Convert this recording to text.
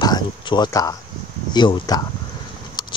盘左打右打。